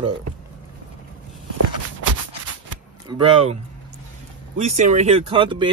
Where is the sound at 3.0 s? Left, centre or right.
Centre.